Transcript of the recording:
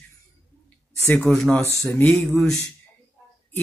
ser com os nossos amigos.